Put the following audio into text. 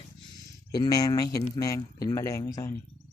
เห็นแมงไหมเห็นแมง เห็นแมลงไหมคะนี่